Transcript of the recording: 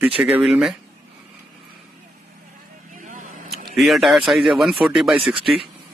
पीछे के व्हील में। Rear tyre size है 140/60।